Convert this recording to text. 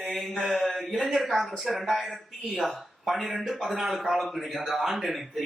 எங்க இளைஞர் காங்கிரஸ்ல 2012-14 காலம் நினைக்கிறேன், அந்த ஆண்டு எனக்கு தெரியும்.